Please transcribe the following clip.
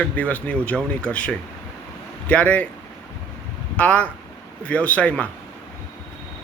દિવસની ઉજવણી કરશે ત્યારે આ વ્યવસાયમાં.